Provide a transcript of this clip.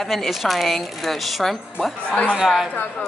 Evan is trying the shrimp, what? Oh my God.